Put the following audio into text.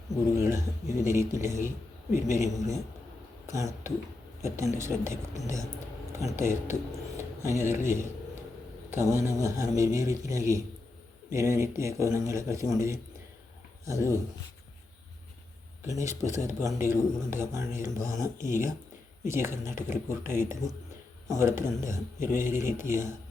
ಗುರುಗಳ ವಿವಿಧ ರೀತಿಯಾಗಿ ಬೇರೆ ಬೇರೆ ಬಗೆಯ ಕಾಣ್ತು, ಅತ್ಯಂತ ಶ್ರದ್ಧೆ ಭಕ್ತಿಯಿಂದ ಕಾಣ್ತಾ ಇತ್ತು. ಹಾಗೆ ಅದರಲ್ಲಿ ಕವನವ ಬೇರೆ ಬೇರೆ ರೀತಿಯಾಗಿ ಬೇರೆ ಬೇರೆ ರೀತಿಯ ಕವನಗಳ ಕಲಿಸಿಕೊಂಡಿದೆ. ಅದು ಗಣೇಶ್ ಪ್ರಸಾದ್ ಪಾಂಡೆಯರು ಪಾಂಡೆಯರು ಭಾವ ಈಗ ವಿಜಯ ಕರ್ನಾಟಕ ರಿಪೋರ್ಟ್ ಆಗಿದ್ದರು. ಅವರ ಹತ್ರದಿಂದ ಬೇರೆ ಬೇರೆ ರೀತಿಯ.